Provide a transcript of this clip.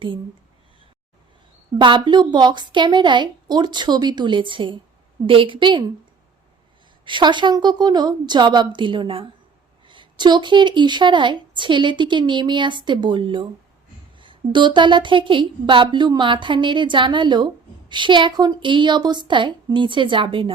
দিন। বাবলু বক্স ক্যামেরায় ওর ছবি তুলেছে, দেখবেন? শশাঙ্ক কোনো জবাব দিল না। চোখের ইশারায় ছেলেটিকে নেমে আসতে বলল। দোতলা থেকেই বাবলু মাথা নেড়ে জানালো সে এখন এই অবস্থায় নিচে যাবে না।